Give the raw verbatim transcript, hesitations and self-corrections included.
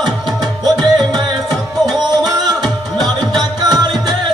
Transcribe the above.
اوہ جے میں سپ ہوواں، لڑ جا کالجے۔